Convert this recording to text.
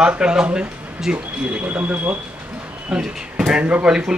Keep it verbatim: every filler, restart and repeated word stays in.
बात करता हूँ जी, ये देखिए बॉटम पे वर्क। हाँ जी, हैंडवर्क वाली फुल।